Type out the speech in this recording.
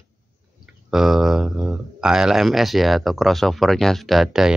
ALMS ya, atau crossovernya sudah ada ya.